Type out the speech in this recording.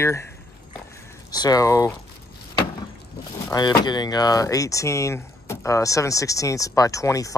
Here. So I ended up getting 18 7/16 by 25.